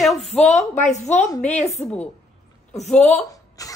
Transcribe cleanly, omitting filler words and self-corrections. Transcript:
Eu vou, mas vou mesmo. Vou.